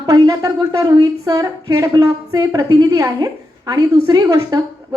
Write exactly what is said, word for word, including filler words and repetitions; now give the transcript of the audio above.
पहिलं तर गोष्ट, रोहित सर खेड ब्लॉकचे प्रतिनिधी आहेत आणि दुसरी गोष्ट.